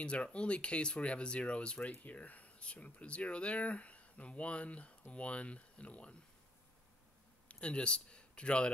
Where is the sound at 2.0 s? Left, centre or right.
Left.